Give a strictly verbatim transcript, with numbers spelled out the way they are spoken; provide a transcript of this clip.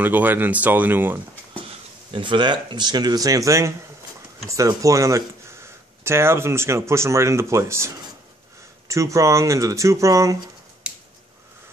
I'm gonna go ahead and install the new one. And for that, I'm just gonna do the same thing. Instead of pulling on the tabs, I'm just gonna push them right into place. Two prong into the two prong.